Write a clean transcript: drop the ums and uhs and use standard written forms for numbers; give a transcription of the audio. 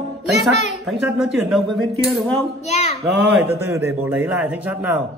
Thanh sắt nó chuyển động về bên kia đúng không? Yeah. Rồi, từ từ để bố lấy lại thanh sắt nào.